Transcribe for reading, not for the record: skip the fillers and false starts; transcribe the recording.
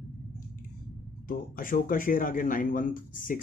तो अशोक का शेयर आ गया 916।